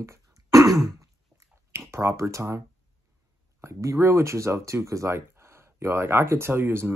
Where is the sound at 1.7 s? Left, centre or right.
Right.